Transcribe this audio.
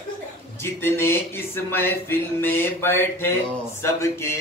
जितने इस महफिल में बैठे सबके।